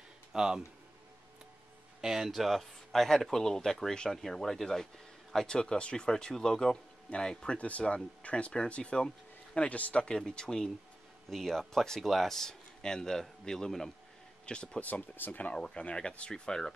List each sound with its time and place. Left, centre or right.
0.3 s speech: centre
2.0 s a man's voice: centre
9.7 s a man's voice: left
15.5 s a man's voice: centre